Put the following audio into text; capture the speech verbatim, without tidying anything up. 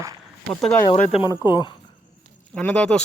కొత్తగా ఎవరైతే మనకు అన్నదాత.